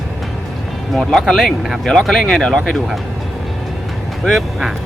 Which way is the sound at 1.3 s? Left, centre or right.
Centre.